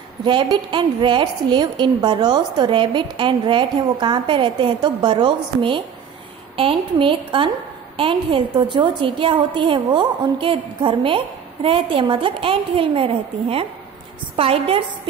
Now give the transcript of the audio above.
Rabbit and rats live in burrows. तो rabbit and rat है वो कहाँ पे रहते हैं? तो बरोव्स में। Ant make an ant hill. तो जो चींटियाँ होती है वो उनके घर में रहती है, मतलब एंट हिल में रहती हैं। स्पाइडर।